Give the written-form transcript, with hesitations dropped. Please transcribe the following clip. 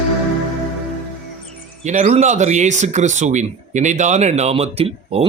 என் அருள்நாதர் இயேசு கிறிஸ்துவின் இணைதான நாமத்தில்.